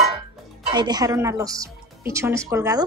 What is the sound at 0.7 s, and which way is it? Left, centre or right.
Speech, centre.